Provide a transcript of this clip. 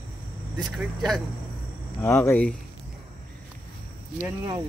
Discreet yan. Okay. Yan nga.